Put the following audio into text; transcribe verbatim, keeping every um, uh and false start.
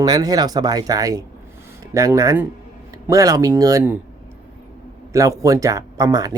นั้นให้เราสบายใจ ดังนั้นเมื่อเรามีเงิน เราควรจะประมาท